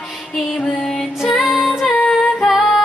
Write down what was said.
힘을 찾아가.